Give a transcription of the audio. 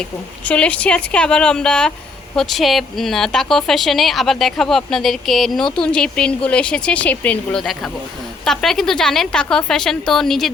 চলে এসেছি আজকে আবারও আমরা হচ্ছে তাকওয়া ফ্যাশনে। আবার দেখাবো আপনাদেরকে নতুন যেই প্রিন্টগুলো এসেছে সেই প্রিন্টগুলো দেখাবো। তো আপনারা কিন্তু জানেন তাকওয়া ফ্যাশন তো নিজে।